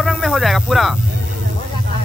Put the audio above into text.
रंग में हो जाएगा पूरा।